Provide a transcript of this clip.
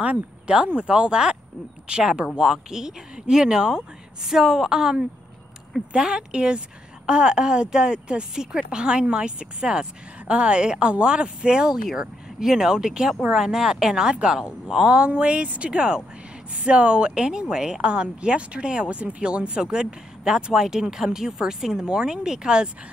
I'm done with all that jabberwocky, you know? So, that is the secret behind my success. A lot of failure, you know, to get where I'm at, and I've got a long ways to go. So anyway, yesterday I wasn't feeling so good. That's why I didn't come to you first thing in the morning, because